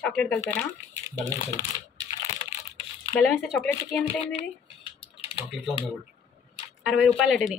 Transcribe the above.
Chocolate కలిపారా? బెల్లం వేస్తే chocolate chikki ఎంత అయింది ఇది? 60 రూపాయలు అటు ఇది.